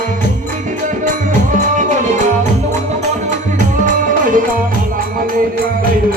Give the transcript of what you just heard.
తొమ్మిది. కొడుకా.